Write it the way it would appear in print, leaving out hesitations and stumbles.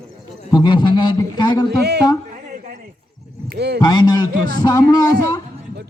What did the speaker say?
बघूया संघासाठी काय करतात. फायनल तो सामना असा.